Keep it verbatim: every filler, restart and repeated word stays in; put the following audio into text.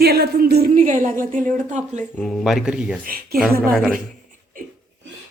तेलातून धूर निघायला लागला, तेल एवढं तापलंय. मग बारीक कर की गॅस. आपलं काय केलं बारीक. करायचं?